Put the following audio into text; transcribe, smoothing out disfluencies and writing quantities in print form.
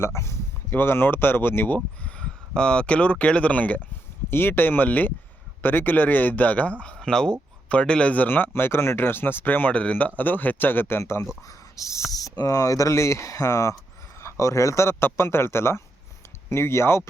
ಇವಾಗ ನೋಡ್ತಾ ಇರ್ಬೋದು ನೀವು. ಕೆಲವರು ಕೇಳಿದ್ರು ನನಗೆ, ಈ ಟೈಮಲ್ಲಿ ಪೆರಿಕ್ಯುಲೇರಿಯಾ ಇದ್ದಾಗ ನಾವು ಫರ್ಟಿಲೈಸರ್ನ, ಮೈಕ್ರೋನ್ಯೂಟ್ರಿಯೆಂಟ್ಸ್ನ ಸ್ಪ್ರೇ ಮಾಡೋದ್ರಿಂದ ಅದು ಹೆಚ್ಚಾಗುತ್ತೆ ಅಂತ ಅಂದು. ಇದರಲ್ಲಿ ಅವ್ರು ಹೇಳ್ತಾರೆ ತಪ್ಪಂತ ಹೇಳ್ತಾಯಿಲ್ಲ. ನೀವು ಯಾವ.